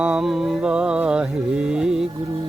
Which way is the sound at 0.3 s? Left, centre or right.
Centre.